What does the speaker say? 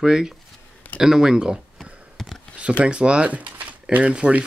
Wig, and a Wingle. So thanks a lot, Aaron44.